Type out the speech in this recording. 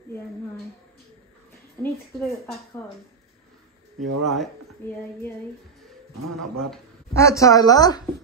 Yeah, no. I need to glue it back on. You alright? Yeah. Oh, not bad. Hi, Tyler.